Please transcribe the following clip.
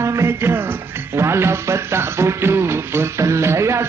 Mejo. Walau petak budu pun tele.